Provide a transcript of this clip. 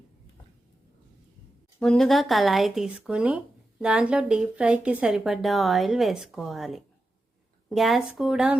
ముందుగా కళాయి తీసుకుని దాంట్లో డీప్ ఫ్రైకి సరిపడ్డ ఆయిల్ వేసుకోవాలి. గ్యాస్ కూడా